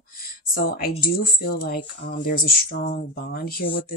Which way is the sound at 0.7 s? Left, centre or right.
Left.